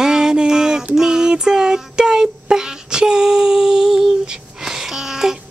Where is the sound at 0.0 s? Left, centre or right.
Centre.